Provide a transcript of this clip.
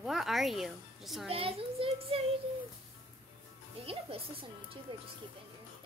Where are you, Jasani? You guys, I'm so excited. Are you gonna post this on YouTube or just keep it in your